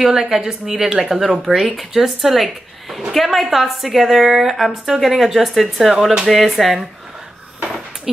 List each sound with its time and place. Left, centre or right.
0.0 s a woman's voice: centre